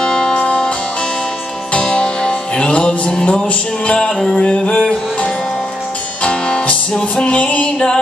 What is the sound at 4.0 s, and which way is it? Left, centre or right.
Music, centre.